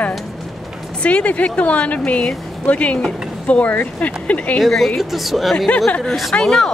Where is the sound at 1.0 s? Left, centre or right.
Left.